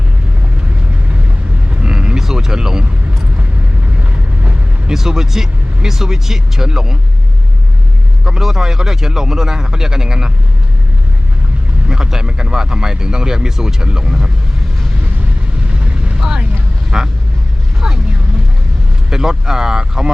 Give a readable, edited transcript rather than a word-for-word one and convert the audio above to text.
มิซูเฉินหลง มิซูบิชิ มิซูบิชิเฉินหลง ก็ไม่รู้ทำไมเขาเรียกเฉินหลงไม่รู้นะแต่เขาเรียกกันอย่างนั้นนะ ไม่เข้าใจเหมือนกันว่าทำไมถึงต้องเรียกมิซูเฉินหลงนะครับ พ่ออย่าง ฮะ พ่ออย่าง เป็นรถเขามา